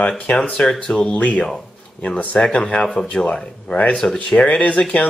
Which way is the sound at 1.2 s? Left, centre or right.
Left.